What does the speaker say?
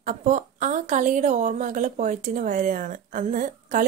അപ്പോൾ ആ കളിയുടെ ഓർമ്മകൾ പോയറ്റിന് വരികയാണ്. അന്ന് കളി.